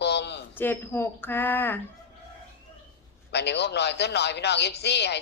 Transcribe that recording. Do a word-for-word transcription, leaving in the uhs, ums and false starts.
กลม เจ็ดหกค่ะ บัดนี้งบหน่อยต้นหน่อยพี่น้อง FC ให้